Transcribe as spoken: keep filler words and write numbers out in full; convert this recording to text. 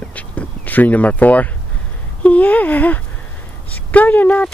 Tree number four. Yeah. It's good you're not.